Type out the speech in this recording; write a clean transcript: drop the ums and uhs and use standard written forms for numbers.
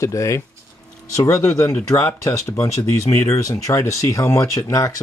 Today. So rather than to drop test a bunch of these meters and try to see how much it knocks